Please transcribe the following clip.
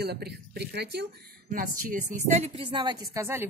Прекратил, нас ЧС не стали признавать и сказали,